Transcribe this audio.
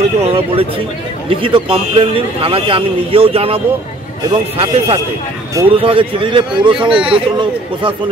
আমরা বলেছি লিখিত কমপ্লেন দিন, থানাকে আমি নিজেও জানাবো এবং সাথে সাথে পৌরসভাকে চিঠি দিলে পৌরসভা ঊর্ধ্বতন প্রশাসন।